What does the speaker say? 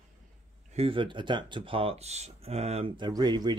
Hoover adapter parts, they're really, really